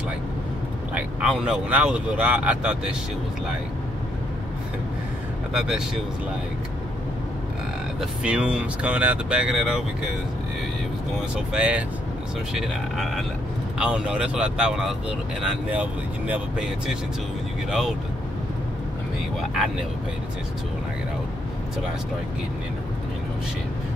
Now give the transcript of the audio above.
Like I don't know. When I was little, I thought that shit was like, I thought that shit was like the fumes coming out the back of that because it was going so fast or some shit. I don't know. That's what I thought when I was little, and you never pay attention to it when you get older. I mean, well, I never paid attention to it when I get older until I start getting into, you know, shit.